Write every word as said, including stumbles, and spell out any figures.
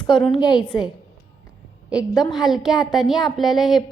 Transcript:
करून घ्यायचं आहे. एकदम हलक्या हाताने आपल्याला हे.